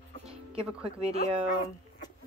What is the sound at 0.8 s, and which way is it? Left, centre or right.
Speech, right.